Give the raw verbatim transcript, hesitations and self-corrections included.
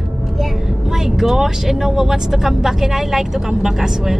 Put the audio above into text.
Yeah. My gosh, and Noah wants to come back and I like to come back as well.